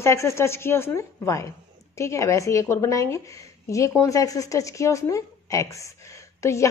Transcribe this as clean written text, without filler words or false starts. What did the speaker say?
सा axis touch किया उसने, वाई। ठीक है, अब ऐसे ही एक और बनाएंगे, ये कौन सा एक्सिस टच किया उसने, एक्स। तो यहाँ।